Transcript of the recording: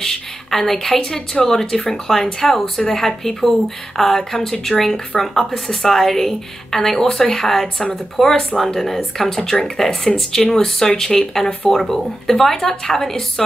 And they catered to a lot of different clientele, so they had people come to drink from upper society, and they also had some of the poorest Londoners come to drink there since gin was so cheap and affordable. The Viaduct Tavern is so